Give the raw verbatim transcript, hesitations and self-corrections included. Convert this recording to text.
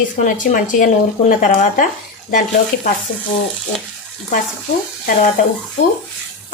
తీసుకొని వచ్చి మంచిగా నూరుకున్న తర్వాత దాంట్లోకి పసుపు పసుపు తర్వాత ఉప్పు.